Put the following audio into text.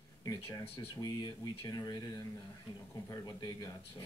In the chances we generated and compared what they got. So.